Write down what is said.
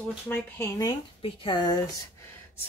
With my painting because